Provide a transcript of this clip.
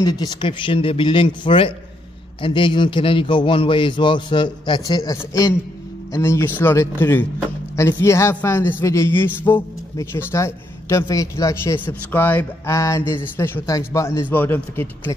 In the description there'll be a link for it, and they can only go one way as well. So that's it, that's in, and then you slot it through. And if you have found this video useful, make sure it's tight. Don't forget to like, share, subscribe, and there's a special thanks button as well. Don't forget to click.